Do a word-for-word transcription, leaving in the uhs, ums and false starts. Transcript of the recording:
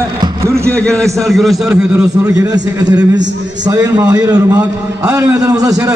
Türkiye Geleneksel Güreşler Federasyonu Genel Sekreterimiz Sayın Mahir Irmak, Er meydanımıza şeref.